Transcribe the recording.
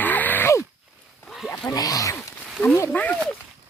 เสียไปแล้วเอามีดมา